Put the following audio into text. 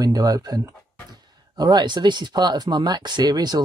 Window open. Alright, so this is part of my Mac series.